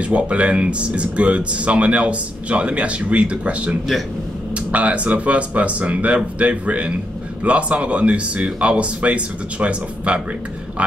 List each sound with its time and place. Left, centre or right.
0.1 s speech: right
4.7 s a man's voice: right